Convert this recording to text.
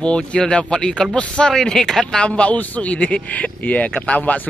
Bocil dapat ikan besar ini, kata Mbak Usu ini. Iya, kata Mbak.